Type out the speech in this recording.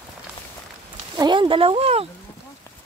Ayan, dalawa.